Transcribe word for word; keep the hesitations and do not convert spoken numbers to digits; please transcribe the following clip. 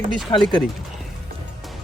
Dish ખાલી કરી.